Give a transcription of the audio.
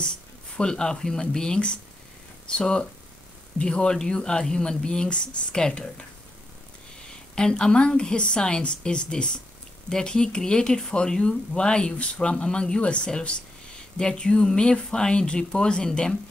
Full of human beings. So behold, you are human beings scattered. And among his signs is this, that he created for you wives from among yourselves, that you may find repose in them.